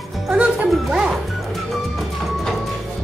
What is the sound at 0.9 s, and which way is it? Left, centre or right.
Music, centre.